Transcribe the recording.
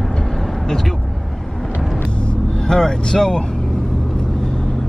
Let's go. All right, so